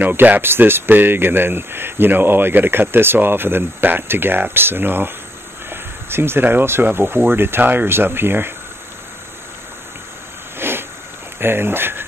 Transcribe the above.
Gaps this big, and then, oh, I got to cut this off, and then back to gaps and all. Seems that I also have a horde of tires up here. And